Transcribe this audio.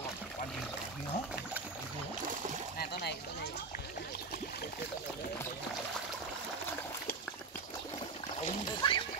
Nè, con này, con này.